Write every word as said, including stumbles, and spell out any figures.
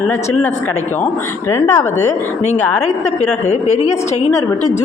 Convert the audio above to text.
நல்ல சில்னஸ் கிடைக்கும். ரெண்டாவது, நீங்கள் அரைத்த பிறகு பெரிய ஸ்ட்ரெயினர் விட்டு.